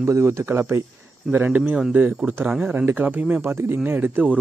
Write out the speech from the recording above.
9 கொத்து கலப்பை இந்த ரெண்டுமே வந்து கொடுத்துறாங்க. ரெண்டு கலப்பையுமே பார்த்துக்கிட்டிங்கன்னா எடுத்து ஒரு